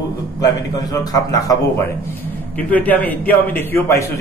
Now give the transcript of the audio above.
Climatic কণ্ডিশ্যনত খাপ নাখাবও পাৰে। কিন্তু এতিয়াও আমি দেখিব পাইছো।